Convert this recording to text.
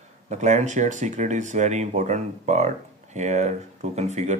The client shared secret is very important part here to configure.